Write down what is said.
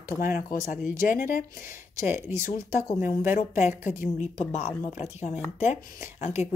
Mai una cosa del genere, cioè risulta come un vero pack di un lip balm praticamente. Anche.